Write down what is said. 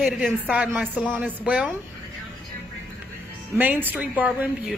Located inside my salon as well. Main Street Barber and Beauty.